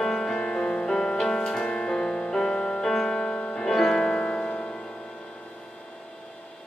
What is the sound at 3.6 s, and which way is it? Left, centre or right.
Music, centre.